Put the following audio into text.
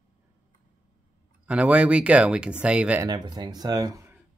And away we go, and we can save it and everything. So.